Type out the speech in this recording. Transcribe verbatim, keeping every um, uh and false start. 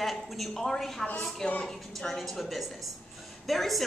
When you already have a skill that you can turn into a business. Very simple.